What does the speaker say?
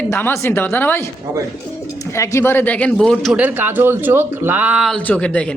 ধামা চিন্তা তাই না ভাই? একেবারে দেখেন বোট ঠোঁটের কাজল চোখ, লাল চোখের দেখেন।